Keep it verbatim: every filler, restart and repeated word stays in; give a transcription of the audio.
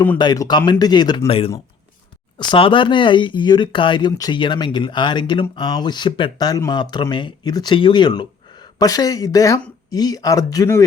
ഉണ്ടായിരുന്നു, കമൻറ്റ് ചെയ്തിട്ടുണ്ടായിരുന്നു. സാധാരണയായി ഈ ഒരു കാര്യം ചെയ്യണമെങ്കിൽ ആരെങ്കിലും ആവശ്യപ്പെട്ടാൽ മാത്രമേ ഇത് ചെയ്യുകയുള്ളൂ. പക്ഷേ ഇദ്ദേഹം ഈ അർജുന്.